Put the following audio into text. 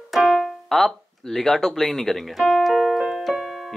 आप legato playing नहीं करेंगे।